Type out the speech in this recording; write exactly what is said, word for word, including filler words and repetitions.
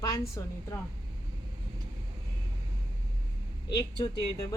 પાંચસોની ત્રણ. એક જોતી હોય તો.